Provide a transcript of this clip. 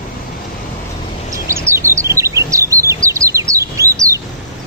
(no speech)